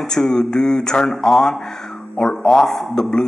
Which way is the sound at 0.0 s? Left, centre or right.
Centre.